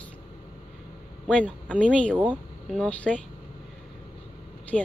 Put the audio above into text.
Bueno, a mí me llegó, no sé si a